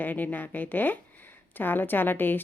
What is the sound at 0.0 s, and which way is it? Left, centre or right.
A woman's voice, left.